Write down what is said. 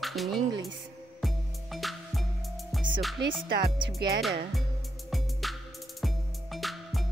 In English. So please start together.